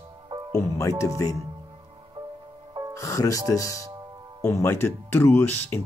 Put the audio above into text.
om my te wen. Christus om my te troos en